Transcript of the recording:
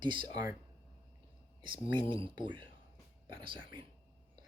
This art is meaningful para sa amin.